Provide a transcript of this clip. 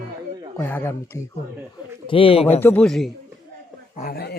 কয় আগামীতেই করবো। ঠিক। সবাই তো বুঝি। আর।